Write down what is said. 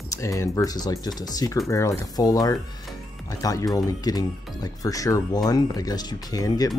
And versus like just a secret rare, like a full art. I thought you were only getting like for sure one, but I guess you can get